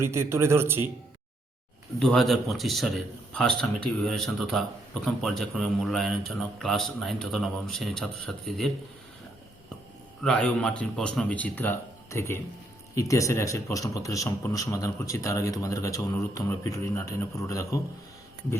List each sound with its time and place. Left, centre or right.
0.0 s a man's voice: centre
2.0 s a man's voice: centre
10.2 s a man's voice: centre